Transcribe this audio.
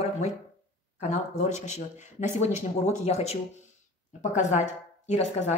Мой канал Лорочка шьет. На сегодняшнем уроке я хочу показать и рассказать.